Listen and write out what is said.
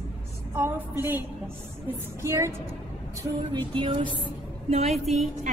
Our fleet is geared to reduce noisy.